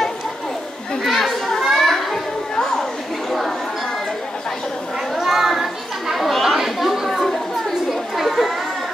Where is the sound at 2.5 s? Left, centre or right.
Centre.